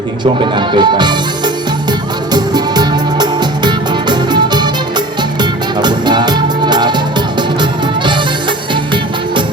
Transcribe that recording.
ทิ้งช่วงเป็นอันเกินไป ขอบคุณครับครับ